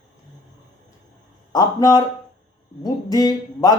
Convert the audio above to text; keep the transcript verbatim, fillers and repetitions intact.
আপনার বুদ্ধি বা।